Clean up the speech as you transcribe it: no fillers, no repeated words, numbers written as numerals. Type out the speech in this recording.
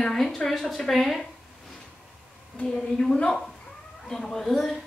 Egen tøser tilbage. Det er det Juno, den røde.